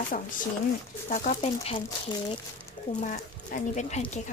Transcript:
2 ชิ้น แล้วก็เป็นแพนเค้กคูมะ อันนี้เป็นแพนเค้ก